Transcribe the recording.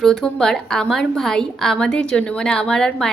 প্রথমবার আমার ভাই আমাদের জন্য, মানে আমার আর মায়ের।